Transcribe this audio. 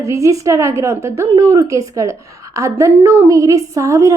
Register ಆಗಿರೋವಂಥದ್ದು 100 ಕೇಸ್ಗಳು. ಅದನ್ನು ಮೀರಿ ಸಾವಿರ.